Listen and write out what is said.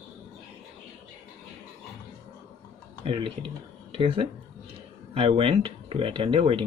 এইটো লিখি দিবা, ঠিক আছে? I went to attend a wedding.